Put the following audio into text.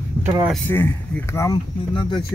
Трассе. И к нам надо.